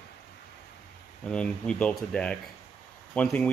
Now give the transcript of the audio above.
And then we built a deck. One thing we